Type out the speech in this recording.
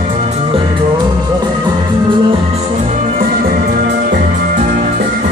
Tu ricorda la.